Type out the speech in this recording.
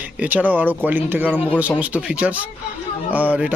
এছাড়াও আরও কলিং থেকে আরম্ভ করে সমস্ত ফিচার্স। আর এটা।